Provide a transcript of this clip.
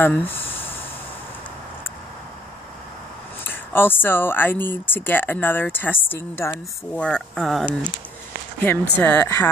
Also, I need to get another testing done for him to